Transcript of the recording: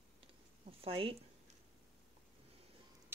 A fight.